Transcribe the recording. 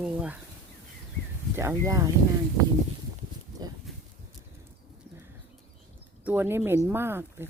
ว จะเอาหญ้าให้นางกิน จ้ะ ตัวนี้เหม็นมากเลย